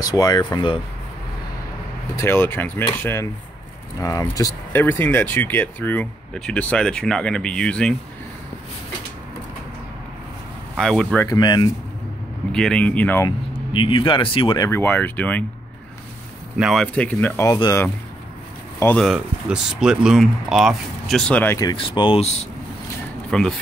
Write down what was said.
Wire from the tail of the transmission. Just everything that you get through that you decide that you're not going to be using, I would recommend getting, you know, you've got to see what every wire is doing. Now I've taken all the split loom off just so that I could expose from the